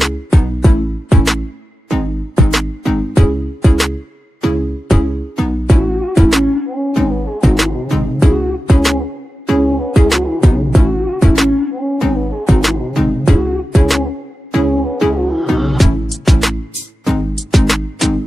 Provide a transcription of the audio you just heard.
(no speech)